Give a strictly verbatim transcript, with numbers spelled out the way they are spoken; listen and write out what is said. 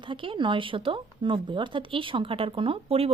থাকে? নয়শত নব্বই। অর্থাৎ এই সংখ্যাটার কোনো পরিবর্তন।